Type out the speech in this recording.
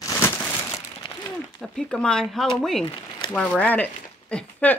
A peek of my Halloween while we're at it.